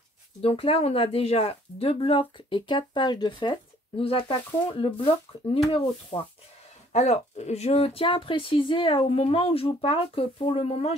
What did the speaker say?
Donc là, on a déjà deux blocs et quatre pages de fête. Nous attaquons le bloc numéro 3. Alors, je tiens à préciser au moment où je vous parle que pour le moment,